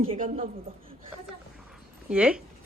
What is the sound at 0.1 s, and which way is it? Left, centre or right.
Speech, right.